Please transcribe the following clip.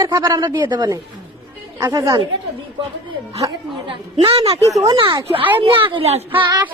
খাবার আমরা দিয়ে দেবো না। আচ্ছা যান। না না, কিছু ও না, এমনি হ্যাঁ।